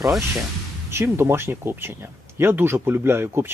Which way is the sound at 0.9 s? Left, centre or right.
Right.